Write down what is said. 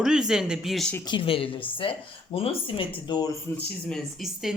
Üzerinde bir şekil verilirse bunun simetri doğrusunu çizmeniz istenir.